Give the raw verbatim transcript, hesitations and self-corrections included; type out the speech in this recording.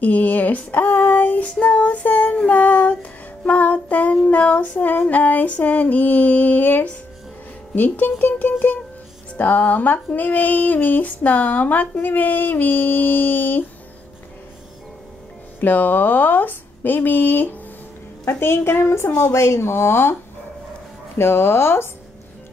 Ears, eyes, nose, and mouth. Mouth and nose and eyes and ears. Ting, ting, ting, ting, ting. Stomach ni baby, stomach ni baby. Close, baby. Patingin ka naman sa mobile mo. Close.